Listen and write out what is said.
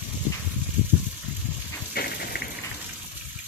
(no speech)